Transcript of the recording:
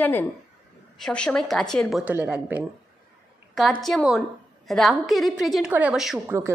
জানেন, সবসময় কাচের বোতলে রাখবেন। কাচ যেমন রাহুকে রিপ্রেজেন্ট করে, আবার শুক্রকে।